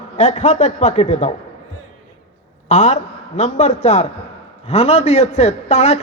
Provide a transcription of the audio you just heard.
এক হাত এক পা কেটে দাও। আর নাম্বার 4, হানা দিয়েছে তাড়া।